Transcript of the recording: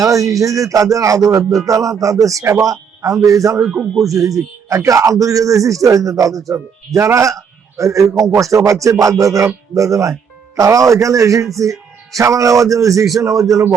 যারা এসেছে তাদের আদর বেতনা, তাদের সেবা আমি পেয়েছি, আমি খুব খুশি হয়েছি। একটা আন্তরিকতা সৃষ্টি হয়েছে তাদের সাথে। যারা এরকম কষ্ট পাচ্ছে বাত ব্যথা বেদনায়, তারাও এখানে এসেছি সেবা নেওয়ার জন্য, চিকিৎসা নেওয়ার জন্য।